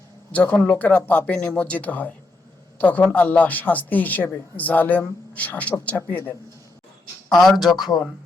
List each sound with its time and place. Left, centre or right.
0.3 s a woman's voice: left
7.3 s speech: centre